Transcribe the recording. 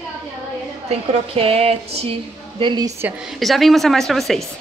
Tem croquete, delícia. Eu já vim mostrar mais pra vocês.